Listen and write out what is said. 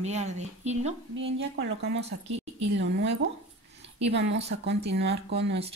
Cambiar de hilo. Bien, ya colocamos aquí hilo nuevo y vamos a continuar con nuestra.